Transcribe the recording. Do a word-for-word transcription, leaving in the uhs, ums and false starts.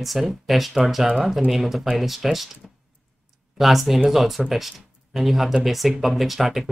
Itself, test dot java. The name of the file is test. Class name is also test, and you have the basic public static.